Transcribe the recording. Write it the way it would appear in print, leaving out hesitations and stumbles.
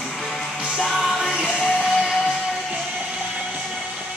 Start again.